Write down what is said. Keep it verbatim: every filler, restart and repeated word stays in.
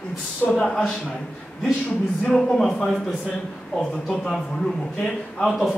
It's soda ash lime. This should be zero point five percent of the total volume, okay? Out of